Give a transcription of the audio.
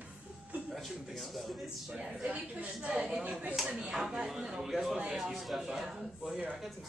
That should be spelled. Yes, if you push the meow button, it'll You guys wanna pick play all the stuff up? meows. Well, here, I got some.